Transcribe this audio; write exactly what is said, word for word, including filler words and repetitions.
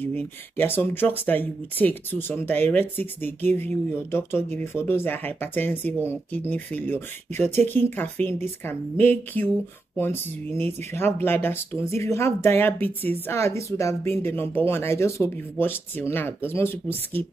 Urine. There are some drugs that you will take too, some diuretics they give you, your doctor give you, for those that are hypertensive or kidney failure. If you're taking caffeine, this can make you want to urinate. If you have bladder stones, if you have diabetes, ah, this would have been the number one. I just hope you've watched till now, because most people skip.